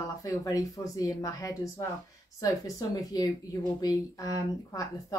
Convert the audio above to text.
I feel very fuzzy in my head as well. So for some of you, you will be quite lethargic.